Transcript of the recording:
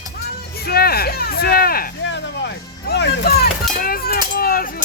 Ще! Ще! Ще давай! Через не можу!